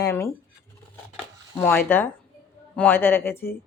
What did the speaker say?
আমি ময়দা রেখেছি।